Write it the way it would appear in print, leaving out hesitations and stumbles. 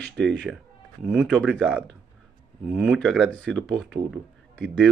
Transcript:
Esteja. Muito obrigado. Muito agradecido por tudo. Que Deus